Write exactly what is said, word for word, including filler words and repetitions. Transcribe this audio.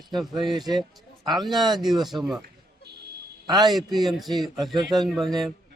કરીએ છીએ. આવનારા દિવસોમાં આ એપીએમસી અદ્યતન બને.